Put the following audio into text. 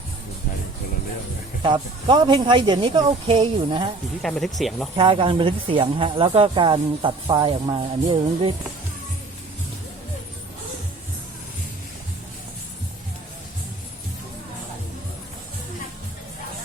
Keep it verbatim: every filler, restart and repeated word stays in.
เพลงไทยคนละเรื่องเลย ครับ ก็เพลงไทยเดี๋ยวนี้ก็โอเคอยู่นะฮะ อยู่ที่การบันทึกเสียงเนาะ ใช่การบันทึกเสียงฮะ แล้วก็การตัดไฟล์ออกมา อันนี้ด้วย